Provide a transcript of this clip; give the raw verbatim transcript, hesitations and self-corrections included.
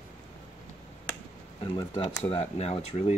And lift up so that now it's really